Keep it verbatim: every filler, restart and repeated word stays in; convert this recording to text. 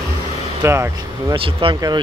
Так, значит, там, короче,